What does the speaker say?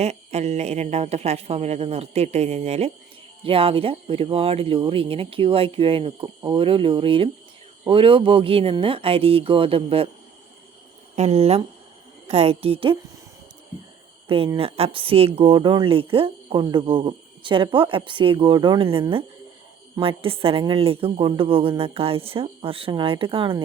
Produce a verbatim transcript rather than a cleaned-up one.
അല്ല, രണ്ടാമത്തെ പ്ലാറ്റ്ഫോമിൽ അത് നിർത്തിയിട്ട് കഴിഞ്ഞ് കഴിഞ്ഞാൽ രാവിലെ ഒരുപാട് ലോറി ഇങ്ങനെ ക്യൂ ആയി ക്യൂ ആയി നിൽക്കും. ഓരോ ലോറിയിലും ഓരോ ബോഗിയിൽ നിന്ന് അരി, ഗോതമ്പ് എല്ലാം കയറ്റിയിട്ട് പിന്നെ F C I ഗോഡൗണിലേക്ക് കൊണ്ടുപോകും. ചിലപ്പോൾ F C I ഗോഡൗണിൽ നിന്ന് മറ്റ് സ്ഥലങ്ങളിലേക്കും കൊണ്ടുപോകുന്ന കാഴ്ച വർഷങ്ങളായിട്ട് കാണുന്നു.